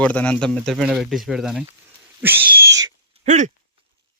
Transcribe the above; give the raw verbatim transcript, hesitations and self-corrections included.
కొడతాను, అంత మిత్రపిండ పెట్టేసి పెడతాను. హిడి.